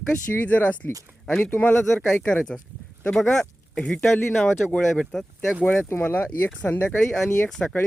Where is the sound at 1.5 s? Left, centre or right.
Left.